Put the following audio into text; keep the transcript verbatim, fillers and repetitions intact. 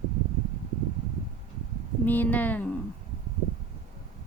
มีหนึ่ง